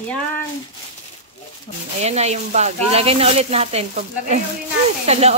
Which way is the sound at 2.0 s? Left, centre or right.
Centre.